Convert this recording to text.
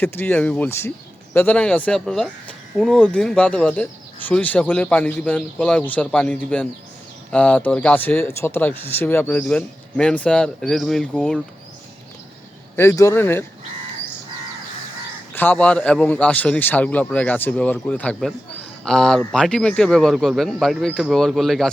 ক্ষেত্রেই আমি বলছি, বেদানা গাছে আপনারা 15 দিন বাদে বাদে সরিষা খোলের পানি দিবেন, কলা ঘুষার পানি দিবেন, তারপর গাছে ছত্রাক হিসেবে আপনারা দিবেন ম্যানসার, রিডোমিল গোল্ড, এই ধরনের খাবার এবং রাসায়নিক সারগুলো আপনারা গাছে ব্যবহার করে থাকবেন। আর বার্টিমেকটা ব্যবহার করবেন। বার্টিমেকটা ব্যবহার করলে গাছ।